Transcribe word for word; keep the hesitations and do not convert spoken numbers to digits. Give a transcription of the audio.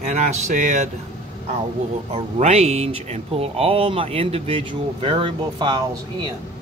And I said, I will arrange and pull all my individual variable files in.